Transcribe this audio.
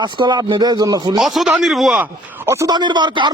আজকাল আপনি এই জন্য পুলিশ। অসুদানির বুয়া, অসুদানির বার।